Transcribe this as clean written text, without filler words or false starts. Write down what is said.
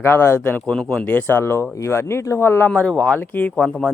తగాదాలు అవుతున్నాయి కొన్ని కొన్ని దేశాల్లో. ఇవన్నిటి వల్ల మరి వాళ్ళకి కొంతమంది.